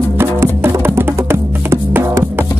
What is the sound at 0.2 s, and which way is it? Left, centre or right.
Music, right.